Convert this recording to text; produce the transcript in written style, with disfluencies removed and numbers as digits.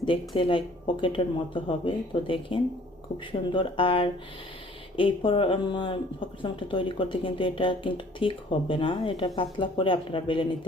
দেখতে লাইক পকেটের মতো হবে। তো দেখেন খুব সুন্দর। আর এই পকেট সমোসা তৈরি করতে কিন্তু এটা কিন্তু ঠিক হবে না, এটা পাতলা করে আপনারা বেলে নিতে।